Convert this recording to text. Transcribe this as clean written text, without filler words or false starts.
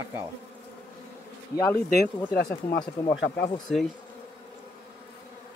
Cá, ó. E ali dentro, vou tirar essa fumaça para mostrar para vocês.